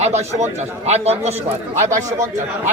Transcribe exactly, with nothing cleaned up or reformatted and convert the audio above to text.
আয় বাইশশো পঞ্চাশ, আয় পঞ্চাশ কয়, আয় বাইশশো পঞ্চাশ।